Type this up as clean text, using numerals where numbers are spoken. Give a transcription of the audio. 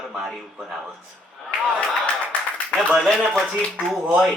મારી ઉપર આવત. ને ભલે ને પછી તું હોય.